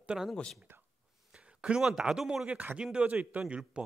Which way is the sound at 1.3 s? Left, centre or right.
Centre.